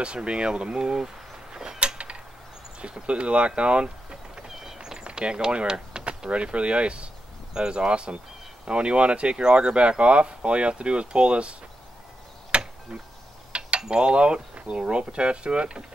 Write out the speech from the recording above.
From being able to move. She's completely locked down. Can't go anywhere. We're ready for the ice. That is awesome. Now when you want to take your auger back off, all you have to do is pull this ball out, a little rope attached to it.